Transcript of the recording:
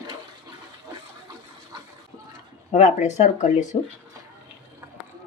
હવે આપણે સર્વ કરી લઈશું.